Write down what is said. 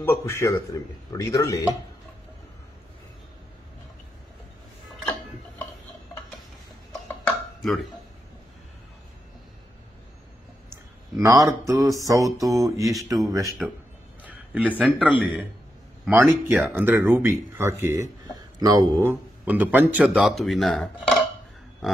ಖುಷಿಯಾಗುತ್ತೆ ನಿಮಗೆ. ನೋಡಿ, ಇದರಲ್ಲಿ ನೋಡಿ, north, south, East, West. ಇಲ್ಲಿ ಸೆಂಟ್ರಲ್ಲಿ ಮಾಣಿಕ್ಯ ಅಂದ್ರೆ ರೂಬಿ ಹಾಕಿ ನಾವು ಒಂದು ಪಂಚಧಾತುವಿನ.